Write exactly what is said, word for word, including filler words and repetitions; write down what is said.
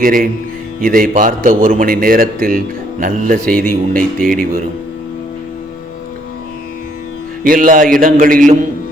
இதை பார்த்த ஒரு மணி நேரத்தில் நல்ல செய்தி உன்னை தேடி வரும். எல்லா இடங்களிலும்.